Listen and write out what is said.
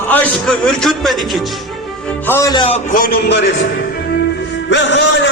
Aşkı ürkütmedik hiç. Hala koynumda resmi. Ve hala.